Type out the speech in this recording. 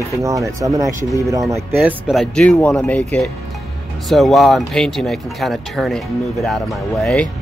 Anything on it. So I'm going to actually leave it on like this, but I do want to make it so while I'm painting I can kind of turn it and move it out of my way.